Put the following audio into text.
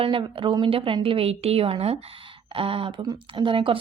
റൂമിന്റെ ഫ്രണ്ടിൽ വെയിറ്റ് ചെയ്യുവാണ്. അപ്പം എന്താ പറയുക, കുറച്ച്.